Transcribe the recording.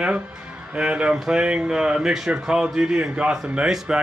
Now, and I'm playing a mixture of Call of Duty and Gotham Knights back.